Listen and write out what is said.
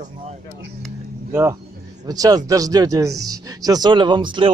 Да. Вы сейчас дождетесь. Сейчас Оля вам слила.